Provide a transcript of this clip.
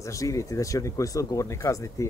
Zaživjeti, da će oni koji su odgovorni kazniti.